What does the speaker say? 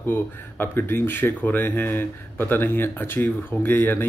आपके dream shake हो रहे हैं, पता नहीं है अचीव होंगे या नहीं।